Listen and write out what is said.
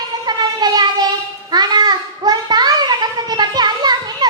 என்ன சொன்னது கிடையாது. ஆனா ஒரு தாயோட கஷ்டத்தை பற்றி அல்லாஹ் என்ன